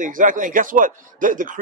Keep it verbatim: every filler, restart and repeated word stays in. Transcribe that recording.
Exactly. And guess what? The, the